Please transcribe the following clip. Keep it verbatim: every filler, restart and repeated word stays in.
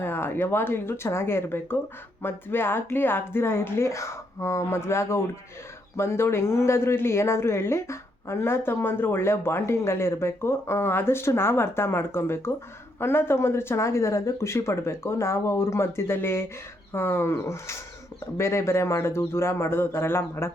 ಯಾವಾಗಲಿದ್ರು ಚೆನ್ನಾಗೇ ಇರಬೇಕು. ಮದುವೆ ಆಗಲಿ ಆಗ್ದಿರ ಇರಲಿ, ಮದುವೆ ಆಗೋ ಹುಡ್ಗಿ ಬಂದವಳು ಹೆಂಗಾದರೂ ಇರಲಿ, ಏನಾದರೂ ಹೇಳಲಿ, ಅಣ್ಣ ತಮ್ಮಂದಿರು ಒಳ್ಳೆಯ ಬಾಂಡಿಂಗಲ್ಲಿ ಇರಬೇಕು. ಆದಷ್ಟು ನಾವು ಅರ್ಥ ಮಾಡ್ಕೊಬೇಕು. ಅಣ್ಣ ತಮ್ಮಂದಿರು ಚೆನ್ನಾಗಿದ್ದಾರೆ ಅಂದರೆ ಖುಷಿ ಪಡಬೇಕು. ನಾವು ಅವ್ರ ಮಧ್ಯದಲ್ಲಿ ಬೇರೆ ಬೇರೆ ಮಾಡೋದು, ದೂರ ಮಾಡೋದು, ಆ ಥರ ಎಲ್ಲ ಮಾಡೋಕೆ.